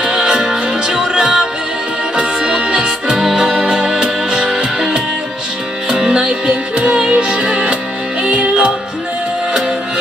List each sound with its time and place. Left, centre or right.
0.0 s music: right
5.9 s music: centre